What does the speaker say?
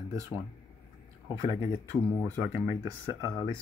And this one. Hopefully I can get two more so I can make this at least.